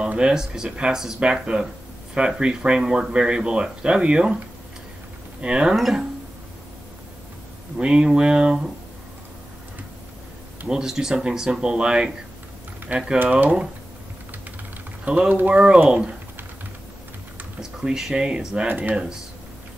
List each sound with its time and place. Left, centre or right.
0.2 s speech: centre
0.7 s speech: right
5.4 s speech: centre
5.8 s speech: centre
7.7 s speech: centre
10.7 s speech: centre
15.0 s speech: right
15.5 s speech: centre
17.6 s speech: centre
18.7 s speech: right